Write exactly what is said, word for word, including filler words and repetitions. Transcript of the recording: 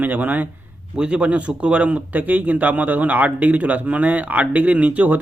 যাবে। মানে বুঝতে পারছেন, শুক্রবারের থেকেই কিন্তু তাপমাত্রা তখন আট ডিগ্রি চলে আসবে, মানে আট ডিগ্রির নিচেও হতে।